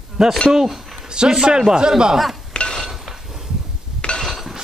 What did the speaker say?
Na stół i strzelba. Strzelba!